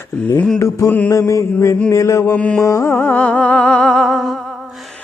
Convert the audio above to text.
నిండు పున్నమి వెన్నెలవమ్మా.